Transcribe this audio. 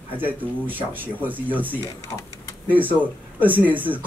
还在读小学或者是幼稚园哈。那个时候20年是。